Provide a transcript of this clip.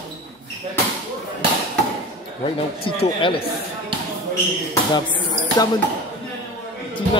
Right now, Tito Ellis have 79.